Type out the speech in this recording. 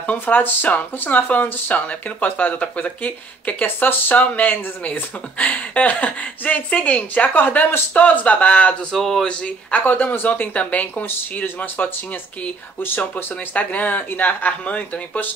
Vamos falar de Shawn, continuar falando de Shawn, né? Porque não posso falar de outra coisa aqui, que aqui é só Shawn Mendes mesmo. Gente, seguinte, acordamos todos babados hoje. Acordamos ontem também com os tiros de umas fotinhas que o Shawn postou no Instagram e na Armani também postou.